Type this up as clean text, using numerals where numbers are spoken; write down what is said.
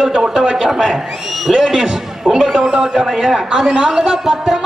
ஒட்ட வைக்காம லேடிஸ் உங்கள்கிட்ட ஒட்ட வச்சானே ஏன்? அது நாங்க தான் பத்திரமா.